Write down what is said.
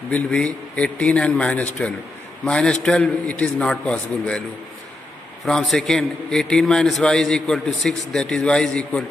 will be 18 and minus 12. Minus 12, it is not possible value. From second, 18 minus y is equal to 6, that is y is equal